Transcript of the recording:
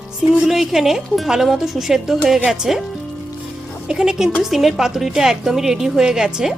সিমগুলো এখানে খুব ভালো মতো সুসেদ্ধ হয়ে গেছে। এখানে কিন্তু সিমের পাতুরিটা একদমই রেডি হয়ে গেছে।